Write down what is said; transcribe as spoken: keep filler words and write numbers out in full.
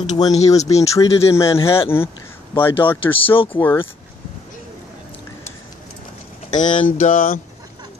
When he was being treated in Manhattan by Doctor Silkworth, and uh,